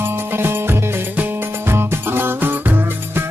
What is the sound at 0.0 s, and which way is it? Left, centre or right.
Music, right.